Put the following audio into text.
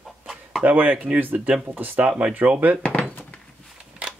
That way I can use the dimple to stop my drill bit.